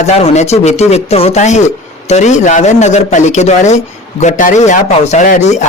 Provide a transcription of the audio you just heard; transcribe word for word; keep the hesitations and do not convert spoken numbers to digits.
आजार होण्याची भीती व्यक्त होत आहे. तरी रावेर नगरपालिकेद्वारे गटारे या पावसाळ्या.